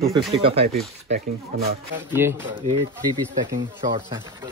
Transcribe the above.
250 का 5 piece packing अनार। ये 3 piece packing shorts हैं।